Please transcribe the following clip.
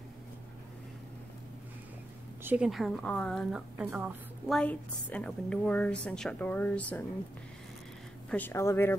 She can turn on and off lights and open doors and shut doors and push elevator